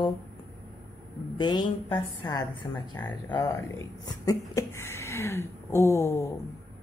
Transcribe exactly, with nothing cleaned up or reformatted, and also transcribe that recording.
Bem passada essa maquiagem, olha isso. O...